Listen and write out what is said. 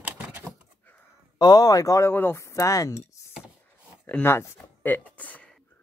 Oh, I got a little fence. And that's it.